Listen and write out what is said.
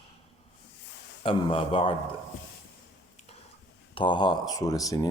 Amma ba'd. Taha suresinin.